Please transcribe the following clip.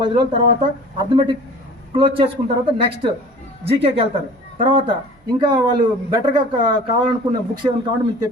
10 రోజుల తర్వాత arithmetic close చేసుకున్న తర్వాత నెక్స్ట్ జీకేకి వెళ్తారు. తర్వాత ఇంకా వాళ్ళు బెటర్గా కావాలనుకున్న బుక్స్ ఏమైనా కావాలంటే మేము.